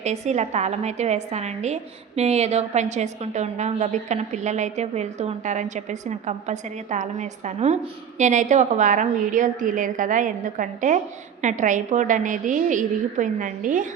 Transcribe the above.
పెట్టేసి ఇలా తాళం అయితే వేస్తానండి. మేము ఏదో ఒక పని చేసుకుంటూ ఉంటాం, గబిక్కన పిల్లలు అయితే వెళ్తూ ఉంటారని చెప్పేసి నేను కంపల్సరీగా తాళం వేస్తాను. నేనైతే ఒక వారం వీడియోలు తీయలేదు కదా, ఎందుకంటే నా ట్రైపోడ్ అనేది ఇరిగిపోయిందండి.